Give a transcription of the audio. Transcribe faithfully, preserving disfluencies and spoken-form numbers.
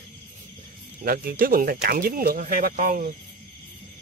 Đợt trước mình cạm dính được hai ba con.